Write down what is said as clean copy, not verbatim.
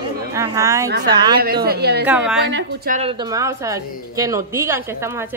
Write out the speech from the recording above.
Ajá, exacto. Y a veces se pueden escuchar a los demás, o sea, que nos digan que estamos haciendo.